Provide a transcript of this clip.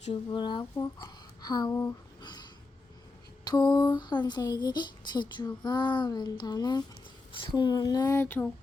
주부라고 하고 도 선생이 재주가 많다는 소문을.